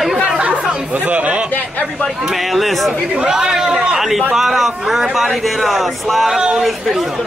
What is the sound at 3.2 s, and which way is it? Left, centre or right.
A man's voice, centre.